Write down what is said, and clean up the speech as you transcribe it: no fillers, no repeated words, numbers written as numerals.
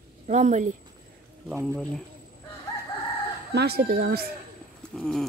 লম্বালি। লম্বালি। মারছে তো, মারছে।